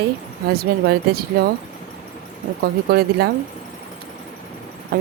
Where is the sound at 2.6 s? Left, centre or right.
Right.